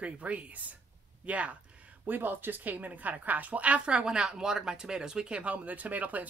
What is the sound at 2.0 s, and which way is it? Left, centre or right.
A woman's voice, right.